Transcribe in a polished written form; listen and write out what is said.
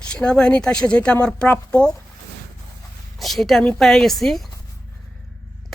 সেনাবাহিনীতে এসে যেটা আমার প্রাপ্য সেটা আমি পেয়ে গেছি।